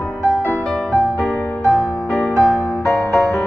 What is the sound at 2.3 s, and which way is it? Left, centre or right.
Music, left.